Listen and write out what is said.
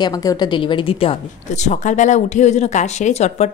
আমাকে ওটা ডেলিভারি দিতে হবে। তো সকালবেলা উঠে ওই জন্য কাজ সেরে চটপট।